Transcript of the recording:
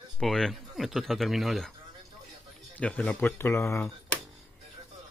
Pues esto está terminado ya. Ya se le ha puesto la.